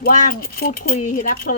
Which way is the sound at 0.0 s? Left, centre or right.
Left.